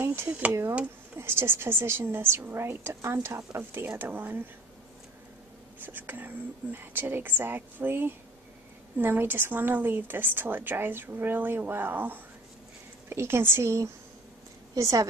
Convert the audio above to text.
I'm going to do is just position this right on top of the other one. So it's going to match it exactly. And then we just want to leave this till it dries really well. But you can see, you just have